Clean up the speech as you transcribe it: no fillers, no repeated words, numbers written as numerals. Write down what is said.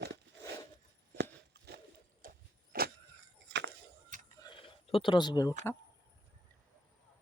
Тут розвилка.